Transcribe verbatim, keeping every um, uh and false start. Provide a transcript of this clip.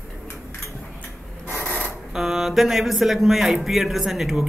Uh, then I will select my I P address and network.